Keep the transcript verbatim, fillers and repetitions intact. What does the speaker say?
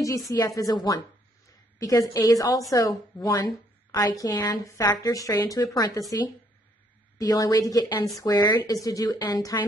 G C F is a one. Because a is also one, I can factor straight into a parenthesis. The only way to get n squared is to do n times